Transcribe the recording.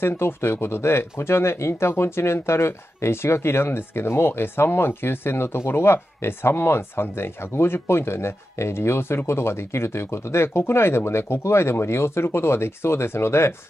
オフということで、こちらね、インターコンチネンタル石垣なんですけども、3万9000のところが33,150ポイントでね、利用することができるということで、国内でもね、国外でも利用することができそうですので、